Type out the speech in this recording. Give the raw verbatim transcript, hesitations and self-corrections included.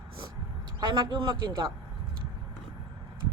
ใครมักอยู่มากินกับ